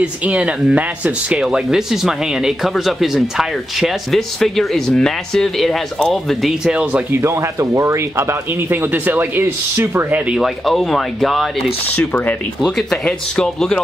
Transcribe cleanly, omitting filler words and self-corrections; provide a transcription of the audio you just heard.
Is in massive scale. Like, this is my hand. It covers up his entire chest. This figure is massive. It has all of the details. Like, you don't have to worry about anything with this. Like, it is super heavy. Like, oh my god, it is super heavy. Look at the head sculpt. Look at